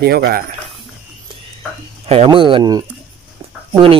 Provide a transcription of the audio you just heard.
นี่เขาก็ให้เอามือนี้